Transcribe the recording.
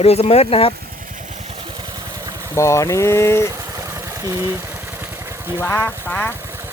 ดูสเมิร์ทนะครับ บ่อนี้ กี่วาตา?